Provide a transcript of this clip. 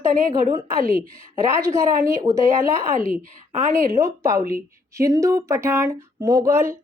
घडून आली. राजघराणी उदयाला आली आणि लोप पावली. हिंदू, पठाण, मोगल.